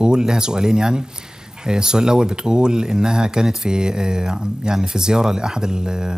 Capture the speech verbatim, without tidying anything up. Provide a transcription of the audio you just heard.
لها سؤالين يعني. السؤال الأول بتقول إنها كانت في يعني في زيارة لأحد.